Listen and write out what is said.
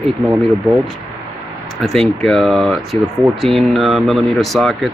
8 millimeter bolt. I think it's either 14 millimeter socket.